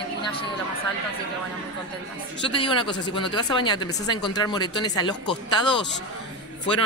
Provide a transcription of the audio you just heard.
Argentina llegue lo más alto, así que bueno, muy contentas. Yo te digo una cosa, si cuando te vas a bañar te empezás a encontrar moretones a los costados, fueron.